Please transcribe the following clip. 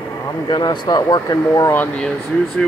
I'm gonna start working more on the Isuzu.